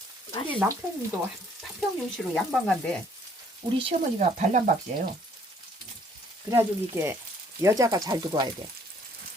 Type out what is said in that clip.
우리 남편도 파평윤씨로 양반간데 우리 시어머니가 반란박씨예요. 그래가지고 이게 여자가 잘 들어와야 돼.